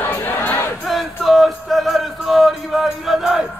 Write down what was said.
戦争したがる総理はいらない。